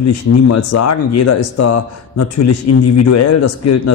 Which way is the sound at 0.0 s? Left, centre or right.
Left.